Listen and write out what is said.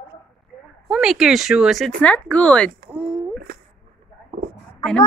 Who make your shoes? It's not good. Ano?